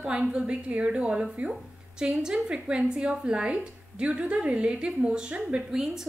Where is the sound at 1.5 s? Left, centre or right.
Centre.